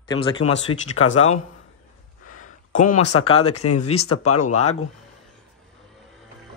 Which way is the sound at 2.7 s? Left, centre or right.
Left.